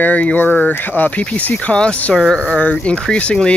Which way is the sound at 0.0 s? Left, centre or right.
Left.